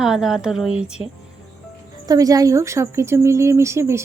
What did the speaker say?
খাওয়া দাওয়া তো রয়েইছে। তবে যাই হোক, সব কিছু মিলিয়ে মিশিয়ে বেশ।